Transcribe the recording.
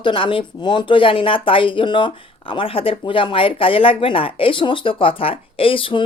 আমি মন্ত্র জানি না, তাই জন্য আমার হাতের পূজা মায়ের কাজে লাগবে না, এই সমস্ত কথা। এই।